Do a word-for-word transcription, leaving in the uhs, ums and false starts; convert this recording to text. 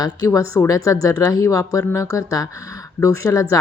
किंवा सोड्याचा जराही वापर न करता डोशाला.